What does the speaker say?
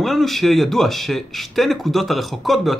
אומרים לנו שידוע ששתי נקודות הרחוקות ביותר.